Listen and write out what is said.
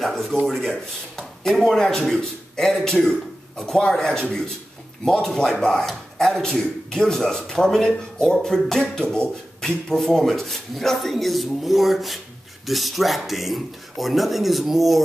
Let's go over it again. Inborn attributes added to acquired attributes multiplied by attitude gives us permanent or predictable peak performance. Nothing is more distracting or nothing is more